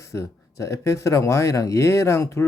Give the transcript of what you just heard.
자, fx랑 y랑 얘랑.